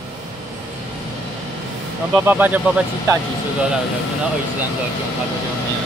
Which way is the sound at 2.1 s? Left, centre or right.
Centre.